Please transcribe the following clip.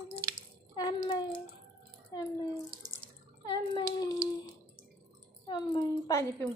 आमै आमै आमै आमै, पानी पिउँ।